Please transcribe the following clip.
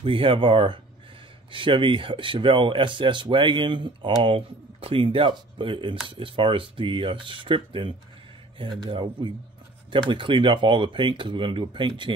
We have our Chevy Chevelle SS wagon all cleaned up as far as the stripped, and we definitely cleaned up all the paint because we're going to do a paint change.